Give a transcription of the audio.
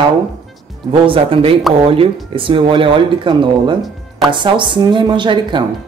Vou usar também óleo, esse meu óleo é óleo de canola, a salsinha e manjericão.